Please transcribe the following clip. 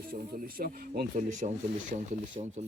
3900, 3900, 3900, 3900।